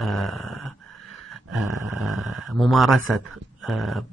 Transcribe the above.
ممارسة.